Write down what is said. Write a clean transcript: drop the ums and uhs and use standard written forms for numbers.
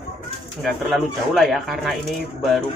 Nggak terlalu jauh lah ya, karena ini baru.